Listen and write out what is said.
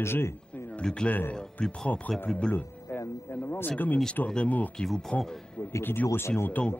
Léger, plus clair, plus propre et plus bleu. C'est comme une histoire d'amour qui vous prend et qui dure aussi longtemps.